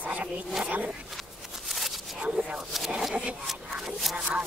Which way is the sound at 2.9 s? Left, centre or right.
Centre.